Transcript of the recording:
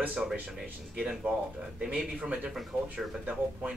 To Celebration of Nations, get involved. They may be from a different culture, but the whole point